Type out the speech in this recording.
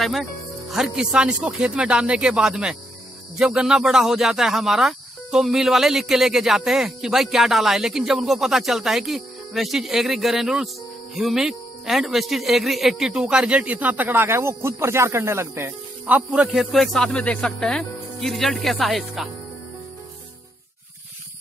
में हर किसान इसको खेत में डालने के बाद में जब गन्ना बड़ा हो जाता है हमारा, तो मिल वाले लिख के लेके जाते हैं कि भाई क्या डाला है। लेकिन जब उनको पता चलता है कि Vestige agri granules humic and Vestige agri 82 का रिजल्ट इतना तगड़ा आ गया है, वो खुद प्रचार करने लगते हैं। आप पूरे खेत को एक साथ में देख सकते हैं कि रिजल्ट कैसा है इसका।